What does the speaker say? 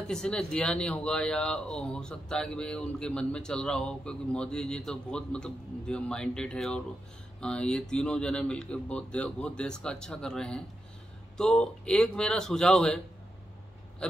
किसी ने दिया नहीं होगा या हो सकता है कि भाई उनके मन में चल रहा हो, क्योंकि मोदी जी तो बहुत मतलब माइंडेड है और ये तीनों जने मिलकर बहुत बहुत देश का अच्छा कर रहे हैं। तो एक मेरा सुझाव है।